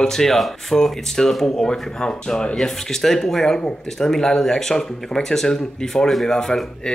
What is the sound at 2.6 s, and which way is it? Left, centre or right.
Speech, centre.